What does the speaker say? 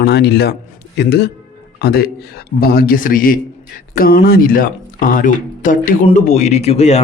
കാണാനില്ല. എന്ത്? അതെ, ഭാഗ്യശ്രീയെ കാണാനില്ല, ആരോ തട്ടിക്കൊണ്ടുപോയിരിക്കുകയാണ്.